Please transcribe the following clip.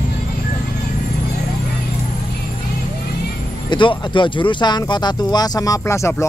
Itu dua jurusan, Kota Tua sama Plaza Blok.